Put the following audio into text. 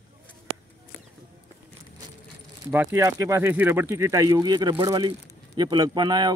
बाकी आपके पास ऐसी रबड़ की किट आई होगी, एक रबड़ वाली, ये प्लग पाना आया।